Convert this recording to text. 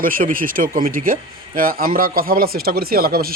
সদস্য বিশিষ্ট কমিটিকে। আমরা কথা বলার চেষ্টা করেছি এলাকাবাসীর।